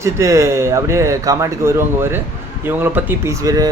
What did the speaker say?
வச்சுட்டு அப்படியே கமெண்ட்டுக்கு வருவாங்க. இவங்களை பற்றி பேசி.